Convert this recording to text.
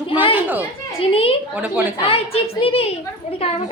শুকনো আছে তো? চিনি। পরে পরে খাবো। এই চিপস নিবি? এদিকে আয় আমার।